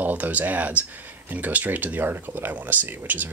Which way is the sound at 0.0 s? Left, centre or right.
Right.